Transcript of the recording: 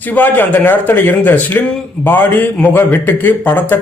சிவாஜி அந்த நேரத்தில் இருந்த ஸ்லிம் பாடி முக வெட்டுக்கு படத்தை